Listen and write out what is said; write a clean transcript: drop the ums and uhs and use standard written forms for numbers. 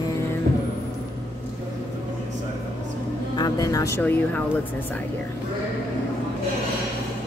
And then I'll show you how it looks inside here.